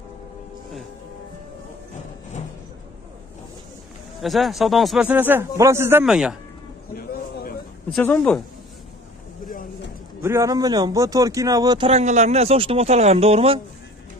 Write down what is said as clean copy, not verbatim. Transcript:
Esa, savdongiz bersin esa. Bular sizdanmi ya? Necha so'm bu? 1,5 million. Bu torkina, bu tarangalarni esa o'shda o'talgan, to'g'rimi?